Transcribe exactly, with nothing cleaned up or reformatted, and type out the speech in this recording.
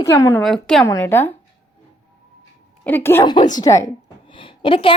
কেমন কেমন এটা? এটা কেমন স্টাইল? এটা?